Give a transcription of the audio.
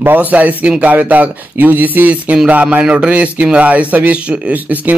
बहुत सारी स्कीम का अभी तक यूजीसी स्कीम रहा, माइनॉरिटी स्कीम रहा, इस सभी स्कीम।